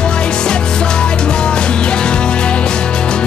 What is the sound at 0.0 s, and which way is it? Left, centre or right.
Music, left.